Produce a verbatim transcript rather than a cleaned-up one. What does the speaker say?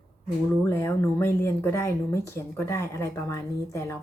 หนูรู้แล้ว หนูไม่เรียนก็ได้ หนูไม่เขียนก็ได้อะไรประมาณนี้ แต่เรา